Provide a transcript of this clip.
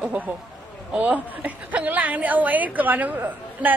โอ้โห โอ้ข้างล่างนี่เอาไว้ก่อนนะ